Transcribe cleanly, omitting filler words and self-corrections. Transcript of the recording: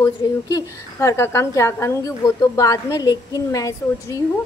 सोच रही हूँ कि घर का काम क्या करूँगी वो तो बाद में, लेकिन मैं सोच रही हूँ।